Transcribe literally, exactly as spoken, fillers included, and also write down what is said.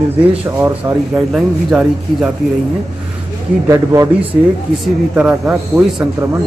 निर्देश और सारी गाइडलाइन भी जारी की जाती रही हैं कि डेड बॉडी से किसी भी तरह का कोई संक्रमण।